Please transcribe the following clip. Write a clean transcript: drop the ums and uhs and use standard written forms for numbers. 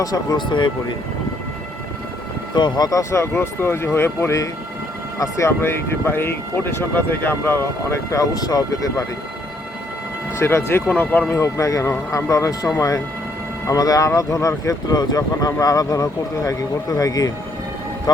হতাশাগ্রস্ত হয়ে পড়ি। তো হতাশাগ্রস্ত যে হয়ে পড়ি, আজকে আমরা এই কোটেশনটা থেকে আমরা অনেকটা উৎসাহ পেতে পারি। সেটা যে কোনো কর্মে হোক না কেন, আমরা অনেক সময় আমাদের আরাধনার ক্ষেত্রে যখন আমরা আরাধনা করতে থাকি।